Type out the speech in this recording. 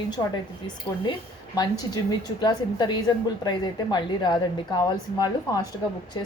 Shot అయితే తీసుకోండి. మంచి జిమ్మిచ్చు క్లాస్, ఇంత రీజనబుల్ ప్రైస్ అయితే మళ్ళీ రాదండి. కావాల్సిన వాళ్ళు ఫాస్ట్గా బుక్.